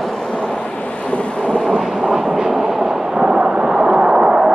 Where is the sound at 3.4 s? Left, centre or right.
Right.